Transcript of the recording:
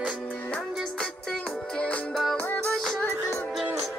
I'm just a thinking about where I should have been.